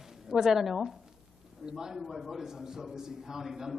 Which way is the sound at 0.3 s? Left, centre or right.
Centre.